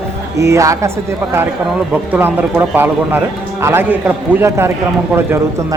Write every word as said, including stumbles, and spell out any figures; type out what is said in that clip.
ఈ ఆకాశ దీప కార్యక్రమంలో భక్తులందరూ కూడా పాల్గొన్నారు. అలాగే ఇక్కడ పూజా కార్యక్రమం కూడా జరుగుతుంది.